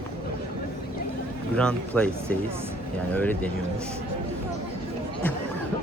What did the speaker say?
Grand Place'teyiz. Yani öyle deniyormuş.